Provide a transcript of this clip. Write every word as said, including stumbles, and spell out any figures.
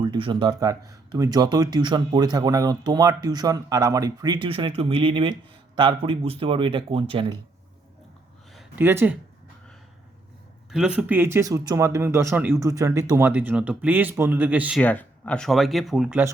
Tuition দরকার। তুমি যতই টিউশন পড়ে থাকো না কেন, তোমার টিউশন আর আমার এই ফ্রি টিউশন একটু মিলিয়ে নেবে, তারপরেই বুঝতে পারবে এটা কোন চ্যানেল। ঠিক আছে? ফিলোসফি এইচএস উচ্চ মাধ্যমিক দর্শন ইউটিউব চ্যানেলটি তোমাদের জন্য, তো প্লিজ বন্ধুদেরকে শেয়ার আর সবাইকে ফুল ক্লাস।